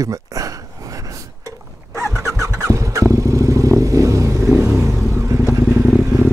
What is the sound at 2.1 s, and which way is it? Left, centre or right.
Vehicle, right.